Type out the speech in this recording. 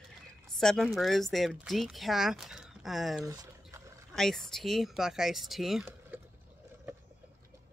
Seven Brews, they have decaf iced tea, black iced tea.